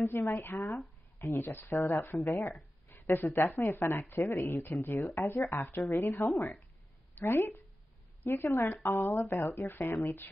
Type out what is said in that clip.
You might have, and you just fill it out from there. This is definitely a fun activity you can do as your after reading homework, right? You can learn all about your family tree.